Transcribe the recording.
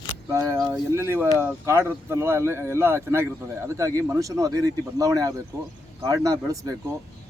ಎಲ್ಲೆಲ್ಲಿ ಕಾಡು ಇರುತ್ತಲ್ವ, ಅಲ್ಲಿ ಎಲ್ಲ ಚೆನ್ನಾಗಿರ್ತದೆ. ಅದಕ್ಕಾಗಿ ಮನುಷ್ಯನು ಅದೇ ರೀತಿ ಬದಲಾವಣೆ ಆಗಬೇಕು, ಕಾಡನ್ನ ಬೆಳೆಸಬೇಕು.